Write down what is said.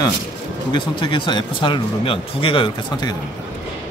두 개 선택해서 F4를 누르면 두 개가 이렇게 선택이 됩니다.